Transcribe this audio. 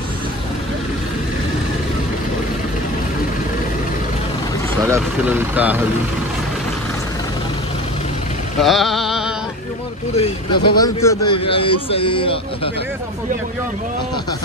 Olha a fila do carro ali. Ah! Filmando tudo aí. Tá filmando tudo aí, é isso aí, ó. Beleza? Um pouquinho aqui, ó.